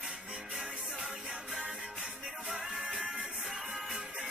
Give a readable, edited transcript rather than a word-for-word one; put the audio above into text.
네가 있어야만 내가 완성.